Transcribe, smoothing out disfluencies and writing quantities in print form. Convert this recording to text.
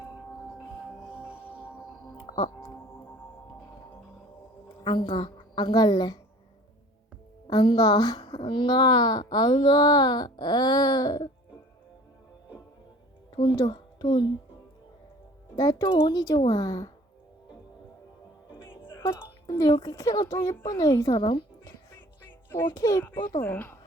어. 안 가. 안 갈래. 안 가. 안 가. 안 가. 에. 돈 줘. 돈. 나 돈이 좋아. 아, 근데 여기 캐가 좀 예쁘네, 이 사람. 어, 캐 예쁘다.